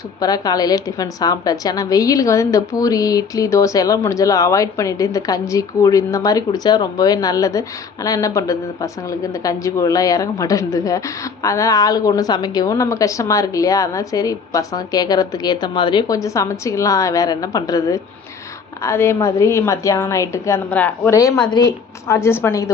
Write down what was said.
சூப்பராக காலையிலே டிஃபன் சாப்பிட்டாச்சு. ஆனால் வெயிலுக்கு வந்து இந்த பூரி, இட்லி, தோசை எல்லாம் முடிஞ்சளவு அவாய்ட் பண்ணிவிட்டு இந்த கஞ்சி கூழ் இந்த மாதிரி குடித்தா ரொம்பவே நல்லது. ஆனால் என்ன பண்ணுறது, இந்த பசங்களுக்கு இந்த கஞ்சி கூழெல்லாம் இறங்க மாட்டேன்துங்க. அதனால் ஆளுக்கு ஒன்று சமைக்கவும் நம்ம கஷ்டமாக இருக்கு இல்லையா? அதனால் சரி பசங்க கேட்குறதுக்கு ஏற்ற மாதிரியே கொஞ்சம் சமைச்சிக்கலாம், வேறு என்ன பண்ணுறது. அதே மாதிரி மத்தியானம் நைட்டுக்கு அந்த மாதிரி ஒரே மாதிரி அட்ஜஸ்ட் பண்ணிக்கிறது.